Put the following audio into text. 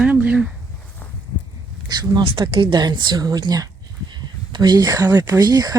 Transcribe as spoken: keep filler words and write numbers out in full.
Землю. Що у нас такий день сьогодні. Поїхали, поїхали.